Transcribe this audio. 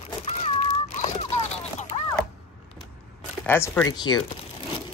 That's pretty cute.